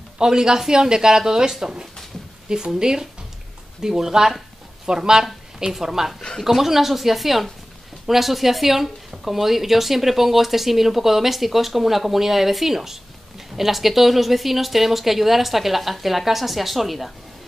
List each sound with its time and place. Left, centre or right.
0.2 s speech: right
5.7 s a woman's voice: centre